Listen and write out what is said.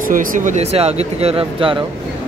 सो इसी वजह से आगे की तरफ जा रहा हूँ।